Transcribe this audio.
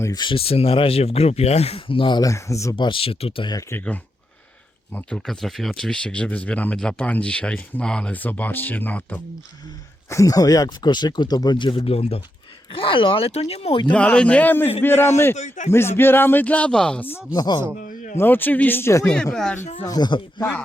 No i wszyscy na razie w grupie, no ale zobaczcie tutaj, jakiego matulka trafiła. Oczywiście grzyby zbieramy dla pań dzisiaj, no ale zobaczcie na to. No jak w koszyku to będzie wyglądał. Halo, ale to nie mój, to No ale mamy. nie, my zbieramy dla was. No oczywiście. Dziękuję bardzo. Tak.